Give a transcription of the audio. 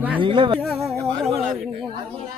நீங்களே.